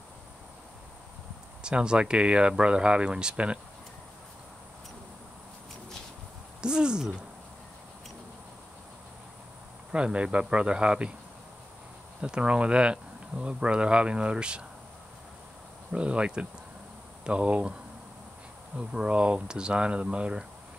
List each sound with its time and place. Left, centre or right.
1.6 s speech: centre
6.6 s speech: centre
9.9 s speech: centre
12.2 s speech: centre
15.9 s speech: centre
18.8 s speech: centre